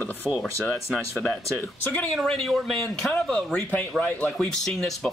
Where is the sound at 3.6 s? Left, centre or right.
Left.